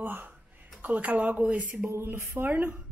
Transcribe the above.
Vou colocar logo esse bolo no forno.